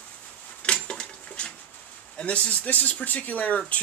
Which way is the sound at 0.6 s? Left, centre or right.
Centre.